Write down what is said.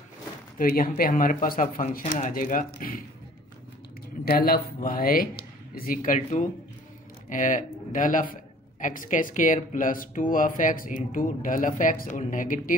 तो यहाँ पे हमारे पास अब फंक्शन आ जाएगा del of y is equal to del of x का square plus 2 of x into del of x और नेगेटिव।